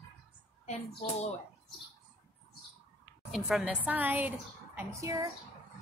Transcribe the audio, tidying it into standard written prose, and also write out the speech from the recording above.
and roll away. And from the side, I'm here.